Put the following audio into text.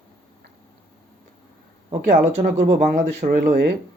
ওকে, আলোচনা করব বাংলাদেশ রেলওয়ে।